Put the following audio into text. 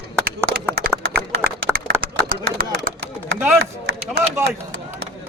Come on, boys.